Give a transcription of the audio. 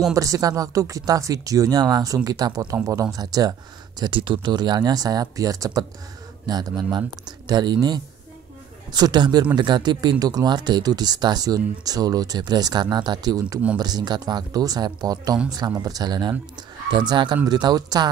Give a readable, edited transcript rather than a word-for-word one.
Mempersingkat waktu, kita videonya langsung kita potong-potong saja. Jadi tutorialnya saya biar cepet. Nah teman-teman, dan ini sudah hampir mendekati pintu keluar, yaitu di stasiun Solo Jebres. Karena tadi untuk mempersingkat waktu saya potong selama perjalanan, dan saya akan memberitahu cara.